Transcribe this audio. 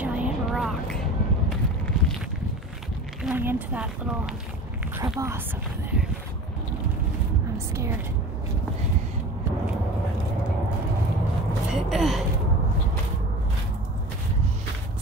Giant rock going into that little crevasse over there. I'm scared.